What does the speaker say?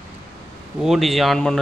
OTG on பண்ண.